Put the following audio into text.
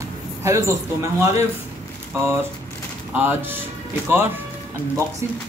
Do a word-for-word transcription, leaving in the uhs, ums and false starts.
Hello दोस्तों, मैं हूं आरिफ और आज एक और अनबॉक्सिंग।